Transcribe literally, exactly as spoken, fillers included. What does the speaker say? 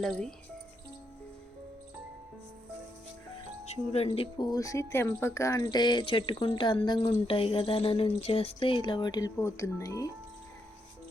అవి చూడండి, పూసి తెంపక అంటే చెట్టుకుంటే అందంగా ఉంటాయి కదా అని ఉంచేస్తే ఇలా వడిలిపోతున్నాయి.